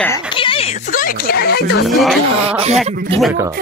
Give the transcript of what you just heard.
気合、すごい気合入ってますね。なんか。